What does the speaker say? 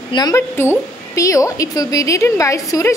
Number 2, PO, it will be written by Suraj.